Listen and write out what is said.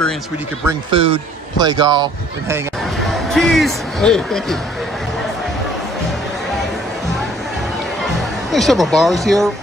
Experience where you could bring food, play golf, and hang out. Cheese! Hey, thank you. There's several bars here.